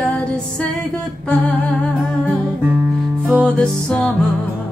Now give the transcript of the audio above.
Gotta say goodbye for the summer.